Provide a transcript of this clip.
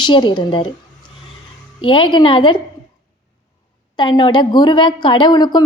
இருந்தார். ஏகநாதர் தன்னோட குருவை கடவுளுக்கும்